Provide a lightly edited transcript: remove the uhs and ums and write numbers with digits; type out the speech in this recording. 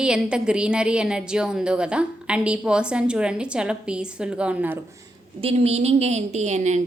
ఎంత greenery energy ఉందో కదా. అండ్ ఈ పర్సన్ చూడండి, చాలా పీస్ఫుల్గా ఉన్నారు. దీని మీనింగ్ ఏంటి అని.